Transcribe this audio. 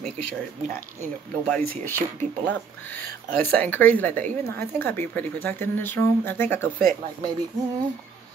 Making sure we not, you know, nobody's here shooting people up. Something crazy like that. Even though I think I'd be pretty protected in this room. I think I could fit like maybe.